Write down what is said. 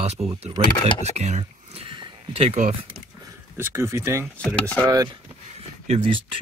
Possible with the right type of scanner. You take off this goofy thing, set it aside. You have these two.